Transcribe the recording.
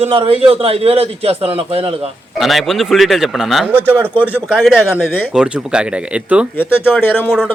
5,500 చదువుతున్నా, 5,000 అయితే ఇచ్చేస్తానన్న ఫైనల్ గా. అన్న, ఈ పుంజు ఫుల్ డీటెయిల్ చెప్పండి అన్న. వచ్చేవాడు కోడి చూపు కాకిడాగ అన్న ఇది. కోడి చూపు కాకిడాగ. ఎత్తు? ఎత్తు వచ్చేవాడు 23 ఉంటుంది.